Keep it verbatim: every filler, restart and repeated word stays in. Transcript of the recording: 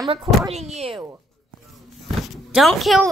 I'm recording you. Don't kill.